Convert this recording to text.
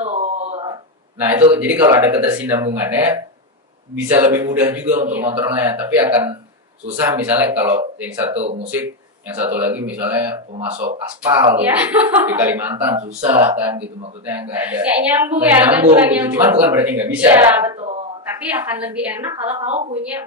Nah itu jadi kalau ada ketersinambungannya bisa lebih mudah juga untuk kontrolnya. Tapi akan susah misalnya kalau yang satu musik, yang satu lagi misalnya pemasok aspal gitu, di Kalimantan susah kan gitu, maksudnya nggak ada, nggak nyambung ya, nggak nyambung gitu. Cuman bukan berarti nggak bisa. Iya betul. Tapi akan lebih enak kalau kamu punya.